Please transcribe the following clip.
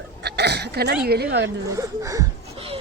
கண்ணாடி வெளியே வாங்குறது.